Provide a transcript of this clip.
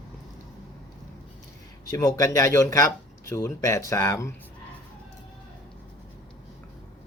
16 กันยายนครับ 083